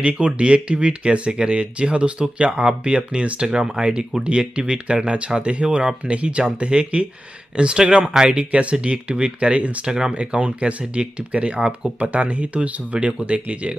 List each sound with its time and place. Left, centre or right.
0.0 s speech: right
8.4 s speech: right
9.8 s speech: centre
10.1 s speech: right